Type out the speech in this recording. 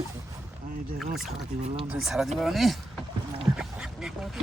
আমি এটা এখনো ছাড়াতে পারলাম না। তুমি ছাড়া দিবা নি?